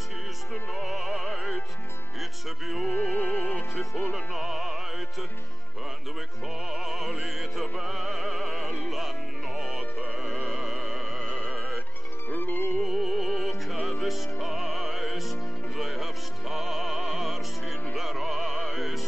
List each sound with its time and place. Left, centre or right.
0.5 s music: centre
2.9 s music: left
4.3 s music: centre
6.7 s music: centre
10.5 s music: centre
11.1 s music: centre
12.3 s music: left
12.8 s music: centre